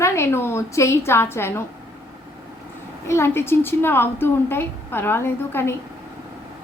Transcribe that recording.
నేను చెయ్యి చాచాను. ఇలాంటి చిన్న చిన్నవి అవుతూ ఉంటాయి, పర్వాలేదు. కానీ.